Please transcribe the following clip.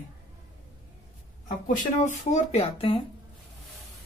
अब question number 4 पे आते हैं।